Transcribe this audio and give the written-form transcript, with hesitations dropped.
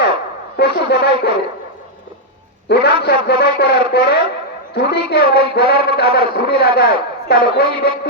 পশু জবাই করে, ইমাম সাহেব জবাই করার পরে যদি কেউ ওই গলার মধ্যে আবার ছুরি লাগায়, তাহলে ওই ব্যক্তি।